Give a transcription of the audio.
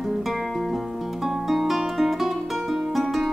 (no speech)